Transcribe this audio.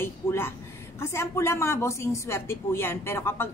Pula. Kasi ang pula, mga bossing, swerte po yan. Pero kapag